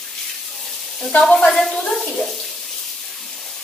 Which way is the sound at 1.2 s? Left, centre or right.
Left.